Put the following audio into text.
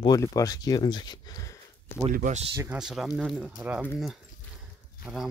भोलि पर्सि के हुन्छ, भोलि पर्सि चाहिँ घाँस राम्नु राम्नु।